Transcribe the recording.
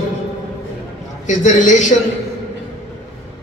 Is the relation.